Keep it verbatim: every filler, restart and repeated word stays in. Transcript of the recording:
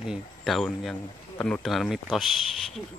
Ini daun yang penuh dengan mitos.